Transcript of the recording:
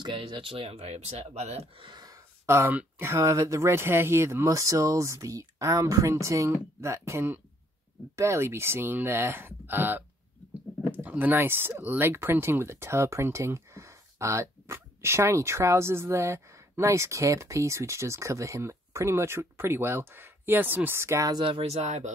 Guys, actually, I'm very upset by that. However, the red hair here, the muscles, the arm printing that can barely be seen there. The nice leg printing with the toe printing. Shiny trousers there. Nice cape piece, which does cover him pretty well. He has some scars over his eye, but